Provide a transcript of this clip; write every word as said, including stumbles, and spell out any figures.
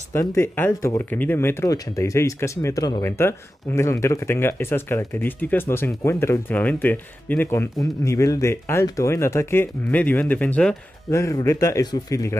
Bastante alto porque mide metro ochenta y seis, casi metro noventa. Un delantero que tenga esas características no se encuentra últimamente. Viene con un nivel de alto en ataque, medio en defensa. La ruleta es su filigrana.